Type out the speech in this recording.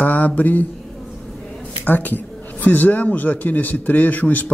Abre aqui. Fizemos aqui nesse trecho um